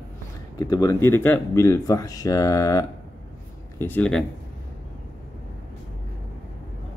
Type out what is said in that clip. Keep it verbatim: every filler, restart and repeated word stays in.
Kita berhenti dekat bil fahsya. Okey, silakan.